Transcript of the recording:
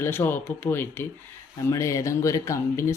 ഷോപ്പിൽ പോയിട്ട് നമ്മൾ ഏതെങ്കിലും ഒരു കമ്പനി.